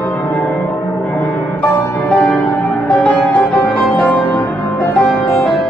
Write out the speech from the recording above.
(no speech)